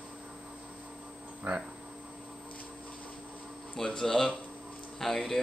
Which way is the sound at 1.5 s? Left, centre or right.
Right.